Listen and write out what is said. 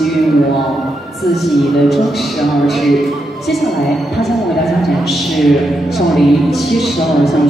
运舞自己的忠实而至。接下来，他将为大家展示少林72相。